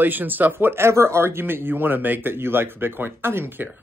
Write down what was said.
Stuff, whatever argument you want to make that you like for Bitcoin, I don't even care.